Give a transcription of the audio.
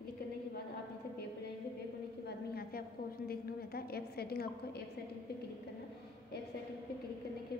Click करने के बाद आप यहाँ से बैक हो जाएंगे। बैक होने के बाद में यहाँ से आपको ऑप्शन देखने को मिलता है ऐप सेटिंग। आपको ऐप सेटिंग पे क्लिक करना है। ऐप सेटिंग पे क्लिक करने के